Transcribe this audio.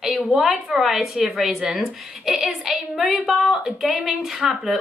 A wide variety of reasons. It is a mobile gaming tablet.